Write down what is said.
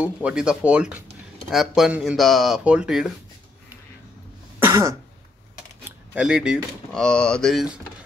What is the fault happen in the faulted LED? There is.